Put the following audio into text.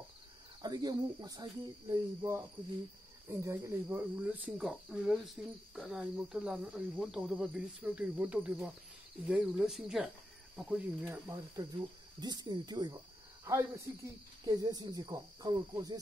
ꯑꯗꯒꯤ ꯑꯃꯨꯛ ꯉꯁꯥꯏꯒꯤ ꯂꯩꯔꯤꯕ ꯑꯩꯈꯣꯏꯒꯤ ꯏꯟꯗꯤꯌꯥꯒꯤ ꯂꯩꯔꯤꯕ ꯔꯨꯂꯔꯁꯤꯡꯀꯣ, ꯔꯨꯂꯔꯁꯤꯡ ꯀꯅꯥꯒꯤ ꯃꯔꯛꯇ ꯂꯥꯟ ꯔꯤꯚꯣꯜ ꯇꯧꯗꯕ, ꯕ꯭ꯔꯤꯇꯤꯁ ꯃꯔꯛꯇ ꯔꯤꯚꯣꯜ ꯇꯧꯗꯕ ꯏꯟꯗꯤꯌꯥꯒꯤ ꯔꯨꯂꯔꯁꯤꯡꯁꯦ ꯃꯈꯣꯏꯁꯤꯡꯁꯦ ꯃꯔꯛꯇꯁꯨ ꯗꯤꯁꯌꯨꯅꯤꯇꯤ ꯑꯣꯏꯕ ꯍꯥꯏꯔꯤꯕꯁꯤꯒꯤ ꯀꯦꯖꯦꯁꯁꯤꯡꯁꯦꯀꯣ, ꯈꯪꯉ ꯀꯣꯖꯦꯁ।